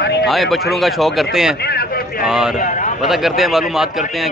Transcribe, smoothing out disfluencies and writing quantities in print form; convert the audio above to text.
आए बछड़ों का शौक करते हैं और पता करते हैं, मालूमात करते हैं।